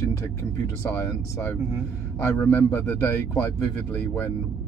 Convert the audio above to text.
Into computer science. I remember the day quite vividly when